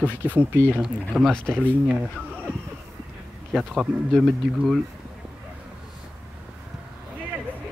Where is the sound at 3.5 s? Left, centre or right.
Centre.